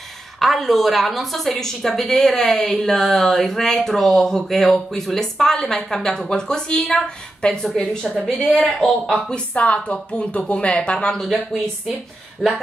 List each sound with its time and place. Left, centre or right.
0.4 s a woman's voice: centre
9.3 s a woman's voice: left
11.9 s a woman's voice: centre